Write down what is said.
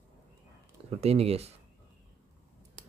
Seperti ini guys.